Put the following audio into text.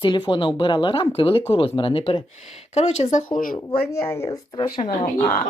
Телефона убирала рамки великого розміру. Не пере... Коротше, заходжу, воняє страшно. А мені.